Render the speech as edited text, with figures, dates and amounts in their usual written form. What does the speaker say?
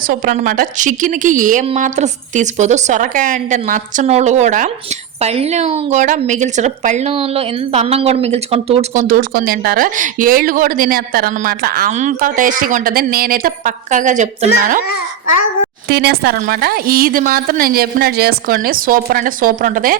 Super అనమాట. చికెన్కి ఏం మాత్రం తీసిపోదు. సొరకాయ అంటే నచ్చనోళ్ళు కూడా పళ్ళెం కూడా మిగిల్చరు. పళ్ళెంలో ఎంత అన్నం కూడా మిగిల్చుకొని తూడ్చుకొని తూడ్చుకొని తింటారు. ఏళ్ళు కూడా తినేస్తారు అనమాట. అంత టేస్టీగా ఉంటుంది. నేనైతే పక్కాగా చెప్తున్నాను, తినేస్తారనమాట. ఇది మాత్రం నేను చెప్పినట్టు చేసుకోండి. సూపర్ అంటే సూపర్ ఉంటుంది.